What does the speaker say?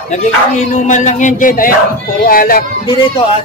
Nagiging inuman lang yan, Jed. Ayan, puro alak. Hindi rito ah.